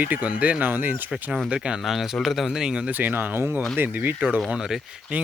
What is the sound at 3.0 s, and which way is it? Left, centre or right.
Speech, right.